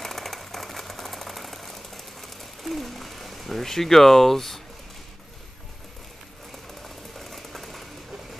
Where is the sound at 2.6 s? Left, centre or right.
Centre.